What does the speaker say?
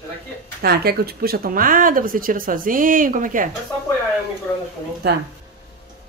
Aqui. Tá, quer que eu te puxe a tomada? Você tira sozinho? Como é que é? É só apoiar o micro-ondas pra mim. Tá.